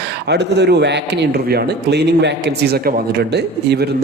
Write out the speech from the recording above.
അടുത്തതൊരു walk-in interview ആണ്. Cleaning vacancies ഒക്കെ വന്നിട്ടുണ്ട്. ഇവർ.